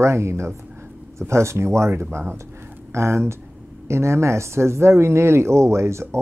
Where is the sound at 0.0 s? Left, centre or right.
Right.